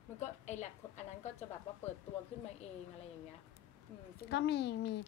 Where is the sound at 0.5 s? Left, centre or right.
Centre.